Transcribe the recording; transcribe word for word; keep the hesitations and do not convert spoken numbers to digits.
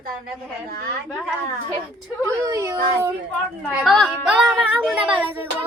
To you. বাবা, বাবা, আমার আঙুলটা ভালো আছে।